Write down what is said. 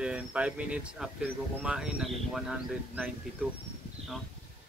Then 5 minutes after ko kumain, naging 192, no?